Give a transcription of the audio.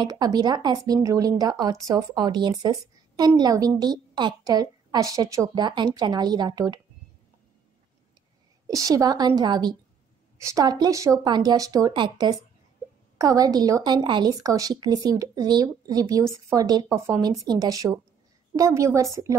Abhira has been ruling the hearts of audiences and loving the actor Harshad Chopda and Pranali Rathod. Shiva and Ravi. Star Plus show Pandya Store actors Kavar Dhillon and Alice Kaushik received rave reviews for their performance in the show. The viewers